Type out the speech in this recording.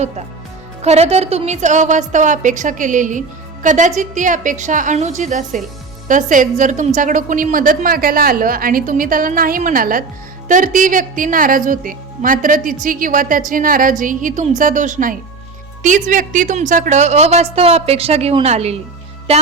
होता. खरं तर तुम्हीच अवास्तव अपेक्षा केलेली, कदाचित ती अपेक्षा अनुचित असेल. तसेच जर तुमच्याकडं कुणी मदत मागायला आलं आणि तुम्ही त्याला नाही म्हणालात तर ती व्यक्ती नाराज होते. मात्र तिची किंवा त्याची नाराजी ही तुमचा दोष नाही. तीच व्यक्ती तुमच्याकडं अवास्तव अपेक्षा घेऊन आलेली.